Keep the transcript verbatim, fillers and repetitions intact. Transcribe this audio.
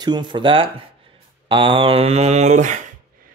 tuned for that. Um,